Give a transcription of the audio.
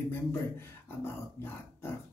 Remember about that.